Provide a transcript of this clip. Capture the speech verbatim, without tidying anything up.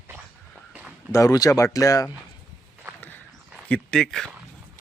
दारूच्या बाटल्या कित्येक.